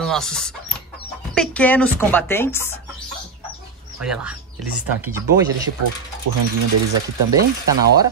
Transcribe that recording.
Nossos pequenos combatentes. Olha lá, eles estão aqui de boa. Já deixa eu pôr o ranguinho deles aqui também, que tá na hora.